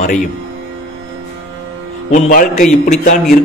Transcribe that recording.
மறையும். உன் வாழ்க்கை இப்படித்தான்.